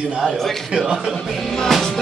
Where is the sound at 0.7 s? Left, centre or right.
Centre.